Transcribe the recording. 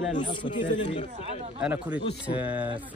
خلال الحصة الثالثة أنا كنت.